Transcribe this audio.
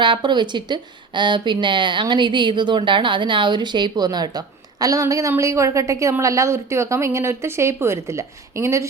Wrapper വെച്ചിട്ട് പിന്നെ അങ്ങനെ ഇത് ചെയ്തതുകൊണ്ടാണ് അതിന് ആ ഒരു ഷേപ്പ് വന്നത് കേട്ടോ. അല്ലെന്നുണ്ടെങ്കിൽ നമ്മൾ ഈ കൊഴുക്കട്ടയ്ക്ക് നമ്മളല്ലാതെ ഉരുട്ടി വെക്കുമ്പോൾ ഇങ്ങനെ ഒരു ഷേപ്പ് വരത്തില്ല. ഇങ്ങനെ ഒരു